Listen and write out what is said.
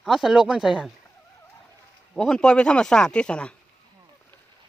เอาสลกมันใส่หั่น โอ้ เพิ่นปล่อยไปธรรมชาติติซั่นน่ะ